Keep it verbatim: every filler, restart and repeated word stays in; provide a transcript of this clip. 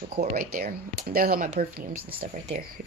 Record right there. There's all my perfumes and stuff right there.